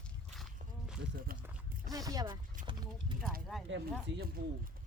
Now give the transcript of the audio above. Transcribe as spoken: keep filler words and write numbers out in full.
เดี๋ยวเสือ ให้เปรียบอ่ะ เอ็มสีชมพู